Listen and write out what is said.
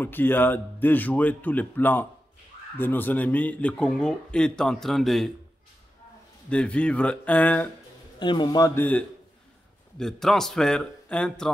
Qui a déjoué tous les plans de nos ennemis. Le Congo est en train de vivre un moment de transfert, un